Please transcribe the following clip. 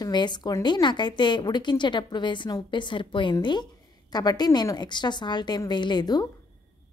వేసుకోండి. నాకైతే ఉడికించేటప్పుడు వేసిన ఉప్పే సరిపోయింది కాబట్టి నేను ఎక్స్ట్రా సాల్ట్ ఏం వేయలేదు.